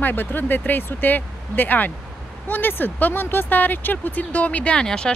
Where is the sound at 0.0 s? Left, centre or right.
Left.